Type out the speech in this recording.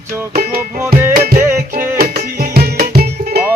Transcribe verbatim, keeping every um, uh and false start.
চোখ ভরে দেখেছি।